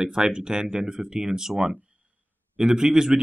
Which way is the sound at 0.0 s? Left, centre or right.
Centre.